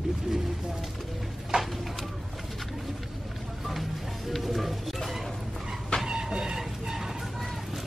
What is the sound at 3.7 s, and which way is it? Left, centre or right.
Music, centre.